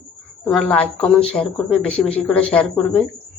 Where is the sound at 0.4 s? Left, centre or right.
Centre.